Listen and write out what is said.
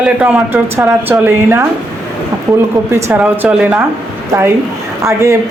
Tomato ছাড়া চলেই না, ফুলকপি ছাড়াও চলে না। তাই আগে।